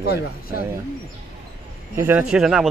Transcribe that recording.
哎呀，其实那不。